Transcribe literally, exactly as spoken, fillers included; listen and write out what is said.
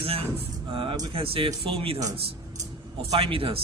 Uh, we can say four meters or five meters.